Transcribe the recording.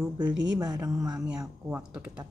Beli bareng mami aku waktu kita.